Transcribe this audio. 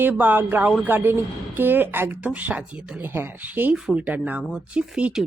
বা গ্রাউন্ড গার্ডেনকে একদম সাজিয়ে তোলে। হ্যাঁ, সেই ফুলটার নাম হচ্ছে।